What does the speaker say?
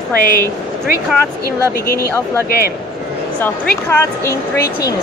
Play 3 cards in the beginning of the game. So 3 cards in 3 teams.